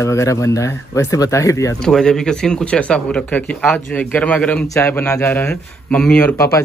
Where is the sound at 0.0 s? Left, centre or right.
Centre.